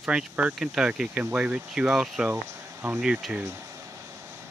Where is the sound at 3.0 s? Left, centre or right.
Centre.